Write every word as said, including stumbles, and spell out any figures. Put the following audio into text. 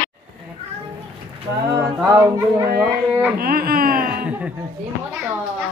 Ulang tahun gue yang nguapin. Mm-mm.